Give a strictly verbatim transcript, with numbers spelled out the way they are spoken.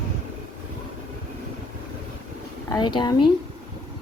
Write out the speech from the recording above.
আর এটা আমি।